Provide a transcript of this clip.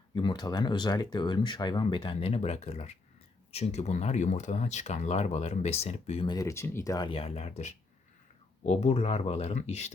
Yumurtalarını özellikle ölmüş hayvan bedenlerine bırakırlar. Çünkü bunlar yumurtadan çıkan larvaların beslenip büyümeleri için ideal yerlerdir. Obur larvaların iştahı.